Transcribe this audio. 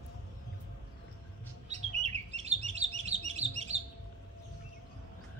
(no speech)